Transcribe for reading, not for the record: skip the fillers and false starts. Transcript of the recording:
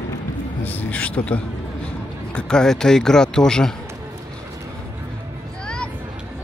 Здесь что-то, какая-то игра тоже.